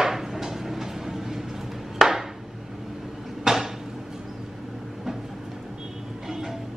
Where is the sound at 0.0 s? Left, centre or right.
Centre.